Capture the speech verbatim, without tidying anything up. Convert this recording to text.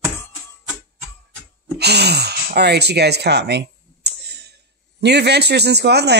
All right, you guys caught me. New adventures in Squadland.